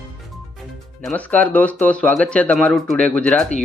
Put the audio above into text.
નમસ્કાર દોસ્તો, સ્વાગત છે તમારું ટુડે ગુજરાત.